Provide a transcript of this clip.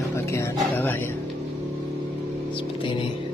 Bagian bawah ya, seperti ini.